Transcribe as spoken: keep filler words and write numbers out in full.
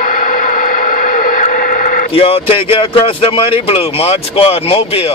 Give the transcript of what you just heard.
Y'all take it across the mighty blue, Mod Squad Mobile.